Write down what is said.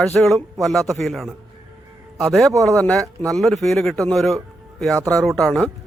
കാഴ്ചകളും വല്ലാത്ത ഫീലാണ്. അതേപോലെ തന്നെ നല്ലൊരു ഫീല് കിട്ടുന്നൊരു യാത്രാ റൂട്ടാണ്.